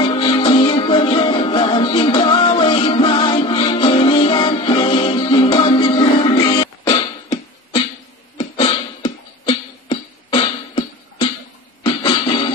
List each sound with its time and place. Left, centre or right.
0.0 s music: centre
8.4 s music: left